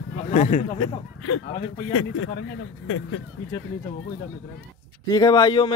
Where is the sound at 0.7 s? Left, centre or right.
Left.